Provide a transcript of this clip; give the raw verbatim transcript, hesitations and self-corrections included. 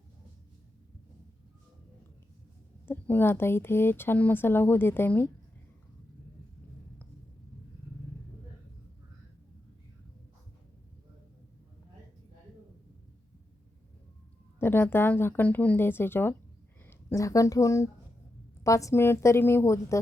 तर बघा आता इथे छान मसाला होऊ देत आहे मी. तर आता झाकण ठेवून द्यायचं याच्यावर. झाकण ठेवून पाच मिनिट तरी मी होऊ देत.